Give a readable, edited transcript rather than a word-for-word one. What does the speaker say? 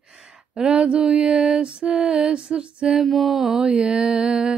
Raduje se srce moje.